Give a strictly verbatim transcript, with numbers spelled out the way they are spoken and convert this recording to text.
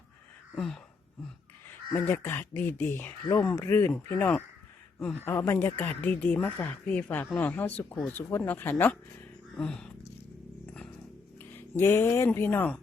อืมอืม บรรยากาศดีๆร่มรื่นพี่น้อง อืมเอาบรรยากาศดีๆ มาฝากพี่ฝากน้องเฮาสุขูสุคนเนาะค่ะเนาะ อืม เย็นพี่น้อง